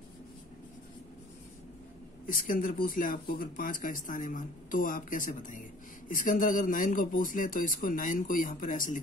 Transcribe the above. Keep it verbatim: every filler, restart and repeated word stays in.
इसके अंदर पूछ ले आपको अगर पाँच का स्थानीय मान तो आप कैसे बताएंगे। इसके अंदर अगर नाइन को पूछ ले तो इसको नाइन को यहाँ पर ऐसे लिख।